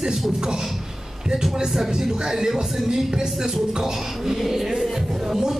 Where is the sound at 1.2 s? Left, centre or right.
Right.